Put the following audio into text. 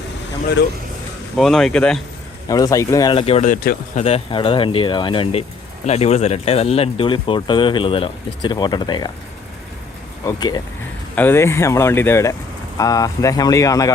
നമ്മളൊരു പോകുന്ന വഴിക്കത്തെ നമ്മൾ സൈക്കിളും കാര്യങ്ങളൊക്കെ ഇവിടെ തെറ്റു. അതെ, അവിടെ വണ്ടി, അവന്റെ വണ്ടി. നല്ല അടിപൊളി സ്ഥലം കേട്ടെ, നല്ല അടിപൊളി ഫോട്ടോഗ്രാഫി ഉള്ള സ്ഥലം. ജസ്റ്റ് ഒരു ഫോട്ടോ എടുത്തേക്കാം. ഓക്കെ, അത് നമ്മളെ വണ്ടി ഇതേ ഇവിടെ. അതെ, നമ്മൾ ഈ കാണുന്ന.